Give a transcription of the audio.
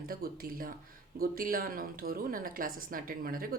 ಅಂತ ಗೊತ್ತಿಲ್ಲ. ಗೊತ್ತಿಲ್ಲ ಅನ್ನೋಂಥವ್ರು ನನ್ನ ಕ್ಲಾಸಸ್ನ ಅಟೆಂಡ್ ಮಾಡಿದ್ರೆ.